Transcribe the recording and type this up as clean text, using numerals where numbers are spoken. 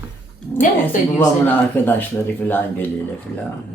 Ne mutlu ediyor Babamın seni? arkadaşları falan geliyor falan.